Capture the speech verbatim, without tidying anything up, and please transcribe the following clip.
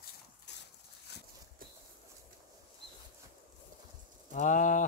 아.